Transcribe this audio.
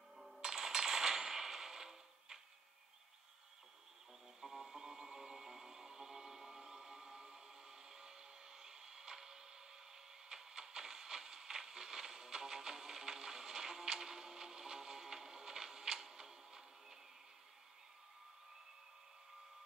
(no speech)